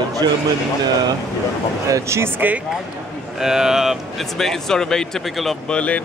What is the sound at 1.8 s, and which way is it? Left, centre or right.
Speech, right.